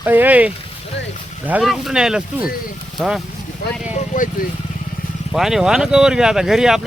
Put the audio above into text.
अय अय, घागरी कुठून यायलास तू? हा, पाणी व्हा ना कवर बी आता घरी आपलं.